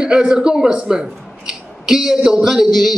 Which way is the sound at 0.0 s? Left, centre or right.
Centre.